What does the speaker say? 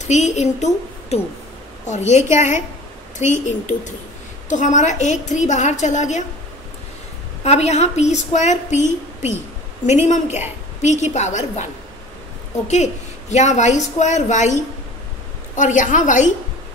3 into 2 और ये क्या है 3 इंटू 3, तो हमारा एक 3 बाहर चला गया। अब यहाँ p square p p minimum क्या है, p की पावर 1, ओके। यहाँ Y square Y और यहाँ वाई।